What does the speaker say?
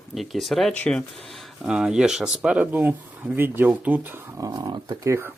якісь речі. Є ще спереду відділ, тут таких.